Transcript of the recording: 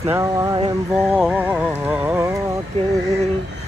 Now I am walking.